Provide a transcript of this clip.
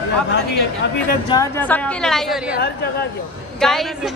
अभी तक जहाँ जहाँ सबकी लड़ाई हो रही है हर जगह गया। गाइस।